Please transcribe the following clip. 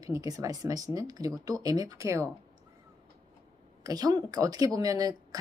대표님께서 말씀하시는 그리고 또 MF케어 그러니까 어떻게 보면은.